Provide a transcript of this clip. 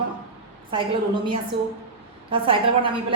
চাইকেলত ওলমি আছোঁ। তাৰপিছত চাইকেলৰ পৰা নামি পেলাই।